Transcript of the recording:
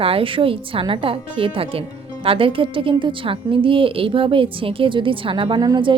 প্রায়শই ছানাটা খেয়ে থাকেন। তাদের ক্ষেত্রে কিন্তু ছাঁকনি দিয়ে এইভাবে ছেঁকে যদি ছানা বানানো যায়।